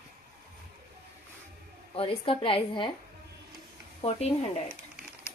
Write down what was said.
और इसका प्राइस है 1400।